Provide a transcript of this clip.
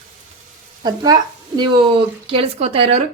ಅಥವಾ ನೀವು ಕೇಳಿಸ್ಕೋತಾ ಇರೋರು.